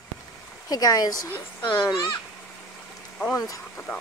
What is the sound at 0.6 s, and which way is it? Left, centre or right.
Speech, left.